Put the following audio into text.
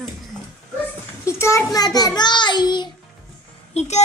Ritorna da noi.